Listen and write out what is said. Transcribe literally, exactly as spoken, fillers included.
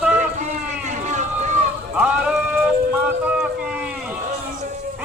Bharat माता की।